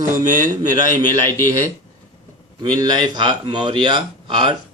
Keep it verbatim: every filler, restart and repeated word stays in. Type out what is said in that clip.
में मेरा email ID है win life Maurya are.